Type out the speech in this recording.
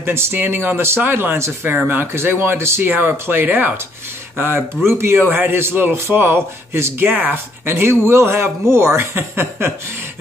Been standing on the sidelines a fair amount because they wanted to see how it played out. Rubio had his little fall, his gaffe, and he will have more.